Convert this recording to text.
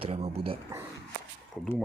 Треба буде подумати.